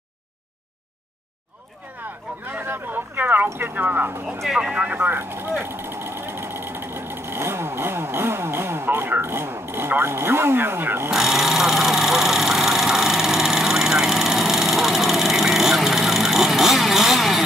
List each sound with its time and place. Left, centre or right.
2.4 s a sound: right
3.5 s speech: right
4.6 s speech: centre
4.8 s speech: right
5.6 s vehicle: right
11.1 s vehicle: centre